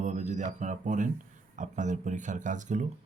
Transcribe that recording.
যদি আপনারা পড়েন আপনাদের পরীক্ষার কাজগুলো।